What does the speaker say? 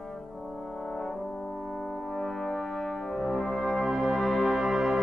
(no speech)